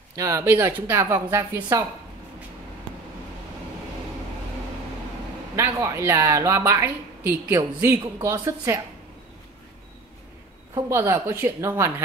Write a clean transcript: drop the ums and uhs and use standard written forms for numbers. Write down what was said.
Bây giờ chúng ta vòng ra phía sau. Đã gọi là loa bãi thì kiểu gì cũng có sứt sẹo, không bao giờ có chuyện nó hoàn hảo.